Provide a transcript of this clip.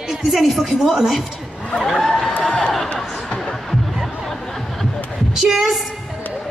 If there's any fucking water left. Cheers.